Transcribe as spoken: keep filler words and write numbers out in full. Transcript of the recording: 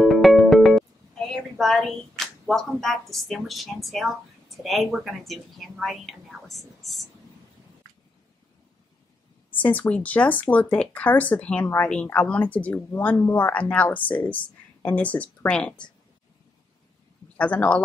Hey everybody, welcome back to STEM with Chantel. Today we're gonna do handwriting analysis. Since we just looked at cursive handwriting, I wanted to do one more analysis, and this is print, because I know a lot